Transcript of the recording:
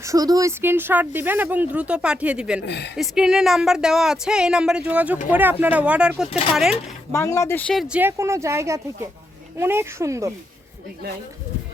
শুধু স্ক্রিনশট দিবেন এবং দ্রুত পাঠিয়ে দিবেন। স্ক্রিনে নাম্বার দেওয়া আছে, এই নাম্বারে যোগাযোগ করে আপনারা অর্ডার করতে পারেন বাংলাদেশের যে কোনো জায়গা থেকে। অনেক সুন্দর।